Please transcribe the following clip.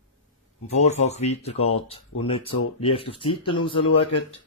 im Vorfach weitergeht und nicht so leicht auf die Seiten raus schaut.